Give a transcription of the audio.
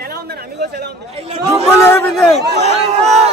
దుమ్ము లేపింది.